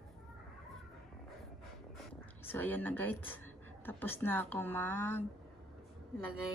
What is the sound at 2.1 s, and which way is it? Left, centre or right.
Speech, centre.